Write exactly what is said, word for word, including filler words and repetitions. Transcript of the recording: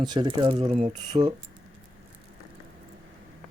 Çelik Erzurum oltusu.